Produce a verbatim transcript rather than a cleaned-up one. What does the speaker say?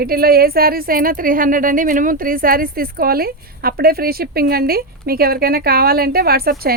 వీటిలో ఏ శారీస్ అయినా three hundred అండి. మినిమం త్రీ శారీస్ తీసుకోవాలి, అప్పుడే ఫ్రీ షిప్పింగ్ అండి. మీకు ఎవరికైనా కావాలంటే వాట్సాప్ చేయండి.